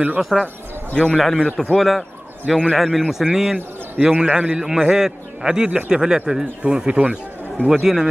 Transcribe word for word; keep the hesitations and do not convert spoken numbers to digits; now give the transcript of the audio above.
للأسرة، اليوم العالمي للطفولة، اليوم العالمي للمسنين، اليوم العالمي للأمهات، عديد الاحتفالات في تونس. ودينا.